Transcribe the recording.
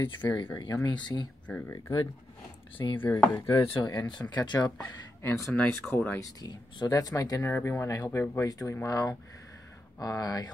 Very, very yummy. See? Very, very good. See? Very, very good. So, and some ketchup and some nice cold iced tea. So that's my dinner, everyone. I hope everybody's doing well. I